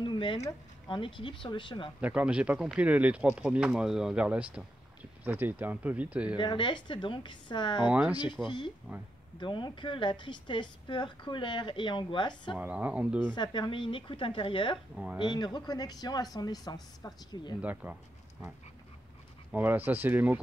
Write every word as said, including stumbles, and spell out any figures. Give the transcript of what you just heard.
Nous-mêmes en équilibre sur le chemin. D'accord, mais j'ai pas compris les, les trois premiers, moi, vers l'est. Ça a été un peu vite. Et, vers l'est, donc, ça en un, c'est quoi? Ouais. Donc, la tristesse, peur, colère et angoisse. Voilà, en deux. Ça permet une écoute intérieure ouais. et une reconnexion à son essence particulière. D'accord. Ouais. Bon, voilà, ça c'est les mots.